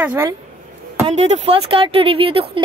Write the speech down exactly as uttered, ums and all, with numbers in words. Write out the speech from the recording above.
As well. And this is the first car to review the Hyundai.